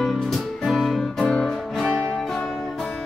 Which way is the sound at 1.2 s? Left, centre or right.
Left.